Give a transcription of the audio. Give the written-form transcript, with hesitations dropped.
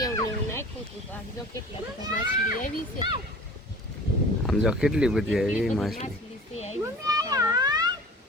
એવું ને એવું નાખ્યું હતું, તો આમ જો કેટલા બધા માછલી આવી છે. આમ જો કેટલી બધી આવી માછલી. માછલી છે આવી છે ખાવા.